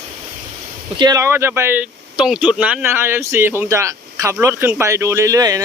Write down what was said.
โอเคเราก็จะไปตรงจุดนั้นนะครับ FC ผมจะขับรถขึ้นไปดูเรื่อยๆนะ